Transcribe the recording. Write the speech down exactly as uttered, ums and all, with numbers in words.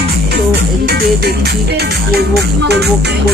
তো এদিকে দেখছি কী করবো কী করবো কী করবো।